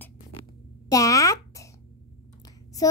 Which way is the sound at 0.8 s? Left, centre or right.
Centre.